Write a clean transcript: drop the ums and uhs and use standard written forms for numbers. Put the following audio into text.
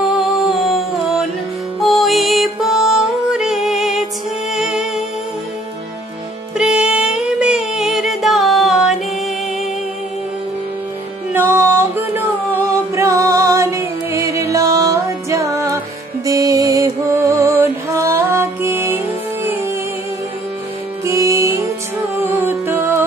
ওই পড়েছে প্রেমের দানে, নগ্ন প্রাণের লজ্জা দেহ ঢাকি কিছু তো।